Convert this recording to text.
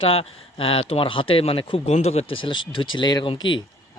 তোমার হাতে মানে খুব গন্ধ করতেছিল, ধুচ্ছিলে, এরকম কি?